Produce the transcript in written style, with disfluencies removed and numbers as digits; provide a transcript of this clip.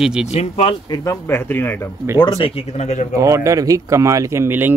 जी जी जी। Simple एकदम बेहतरीन item. Border देखिए कितना गजब का बॉर्डर भी कमाल के मिलेंगे।